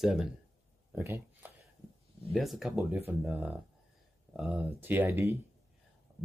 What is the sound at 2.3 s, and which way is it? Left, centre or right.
Speech, centre.